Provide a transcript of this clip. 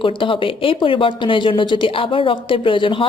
করতে হবে। এই পরিবর্তনের জন্য যদি আবার রক্তের প্রয়োজন হয়।